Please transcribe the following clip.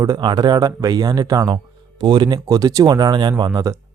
അടരാടാൻ വയ്യാനിട്ടാണോ? പോരിന് കൊതിച്ചുകൊണ്ടാണ് ഞാൻ വന്നത്.